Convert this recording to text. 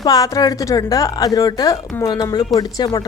പാത്രം എടുത്തിട്ടുണ്ട്. അതിലോട്ട് നമ്മൾ പൊടിച്ച മുട്ട.